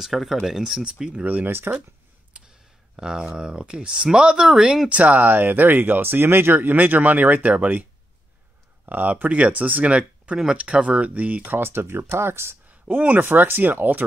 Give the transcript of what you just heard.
Discard a card at instant speed. Really nice card. Okay, Smothering Tithe. There you go. So you made your money right there, buddy. Pretty good. So this is gonna pretty much cover the cost of your packs. Ooh, and a Phyrexian Altar.